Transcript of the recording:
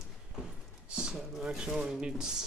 7. Actually, only needs